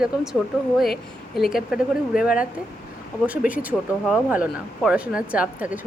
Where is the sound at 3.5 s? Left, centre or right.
Centre.